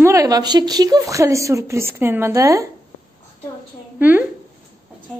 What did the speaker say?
Шуморо вообще ки гуфт хеле сюрприз кунед мада?